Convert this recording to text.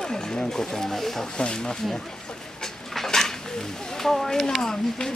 にゃんこちゃんがたくさんいますね。かわいいな、見て。